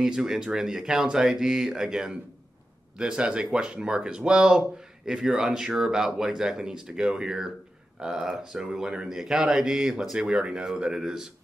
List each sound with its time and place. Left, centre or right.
0.0 s speech: centre